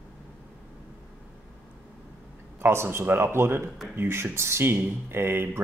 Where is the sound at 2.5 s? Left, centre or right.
Right.